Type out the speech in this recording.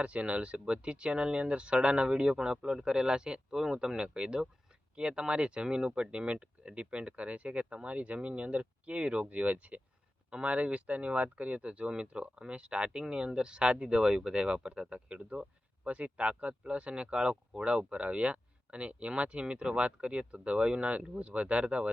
Channel છે, બધી જ ચેનલની અંદર સડાના વિડીયો પણ અપલોડ કરેલા છે. તોય હું તમને કહી દઉં કે એ તમારી જમીન ઉપર ડિપેન્ડ કરે છે કે તમારી જમીનની અંદર કેવી રોગ જીવાત છે. અમારા વિસ્તારની વાત કરીએ તો જો મિત્રો, અમે સ્ટાર્ટિંગની અંદર સાદી દવાઈઓ બધા વાપરતા હતા ખેડૂતો, પછી તાકાત પ્લસ અને કાળો ઘોડા ઉપર આવ્યા અને એમાંથી મિત્રો વાત કરીએ તો દવાઈઓના ડોઝ વધારતા.